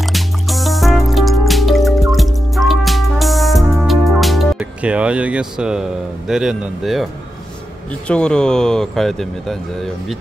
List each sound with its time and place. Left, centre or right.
0.0 s music: centre
8.1 s speech: centre